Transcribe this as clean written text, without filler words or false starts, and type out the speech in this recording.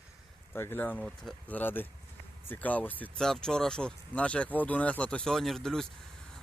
Так гляну от заради цікавості. Це вчора, що наче як воду несла, то сьогодні ж дивлюсь.